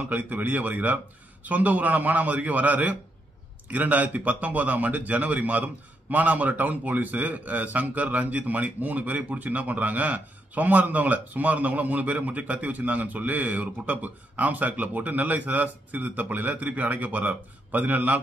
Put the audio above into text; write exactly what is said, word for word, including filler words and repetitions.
கழித்து வெளியே வருகிறார். சொந்த ஊரான மானாமதுரைக்கு வராரு. இரண்டாயிரத்தி பத்தொன்பதாம் ஆண்டு ஜனவரி மாதம் மானாமதுரை டவுன் போலீஸ் சங்கர், ரஞ்சித், மணி மூணு பேரையும் பிடிச்சி என்ன பண்றாங்க, சும்மா இருந்தவங்கள சும்மா இருந்தவங்கள மூணு பேரையும் முடிச்சு கத்தி வச்சிருந்தாங்கன்னு சொல்லி ஒரு புட்டப்பு ஆர்ம்ஸ் ஆக்ட்ல போட்டு நெல்லை சீர்திருத்த பள்ளியில திருப்பி அடைக்கப்படுறார். பதினேழு நாள்.